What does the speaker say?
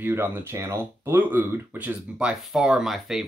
Viewed on the channel, Blue Oud, which is by far my favorite.